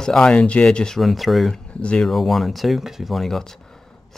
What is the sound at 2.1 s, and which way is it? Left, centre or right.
Speech, centre.